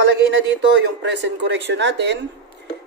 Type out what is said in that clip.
Nakalagay na dito yung present correction natin.